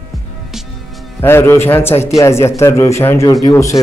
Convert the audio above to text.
Hə, Rövşənin çəkdiyi əziyyətlər, Rövşənin gördüyü o.